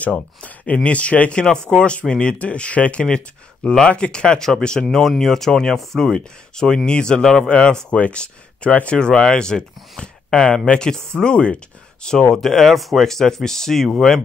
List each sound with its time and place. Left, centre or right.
0.0 s speech: left
1.3 s speech: centre
7.4 s speech: left; by 13.8 s centre